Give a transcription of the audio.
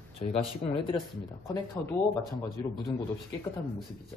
저희가 시공을 해드렸습니다. 커넥터도 마찬가지로 묻은 곳 없이 깨끗한 모습이죠.